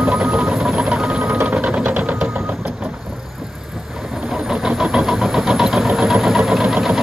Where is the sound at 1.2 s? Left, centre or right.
Right.